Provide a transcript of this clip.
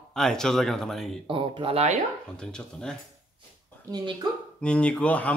はい、ちょっとだけの玉ねぎ。 Opla ラー油。本当にちょっとね。ニンニク。ニンニクを半